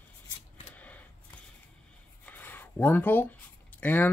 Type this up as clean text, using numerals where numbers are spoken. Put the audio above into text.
Wurmple, and